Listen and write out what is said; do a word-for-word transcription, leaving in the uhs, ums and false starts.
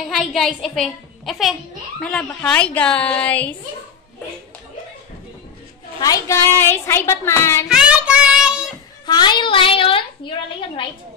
Hi guys, Efe. Efe, my love. Hi guys. Hi guys. Hi Batman. Hi guys. Hi Lion. You're a lion, right?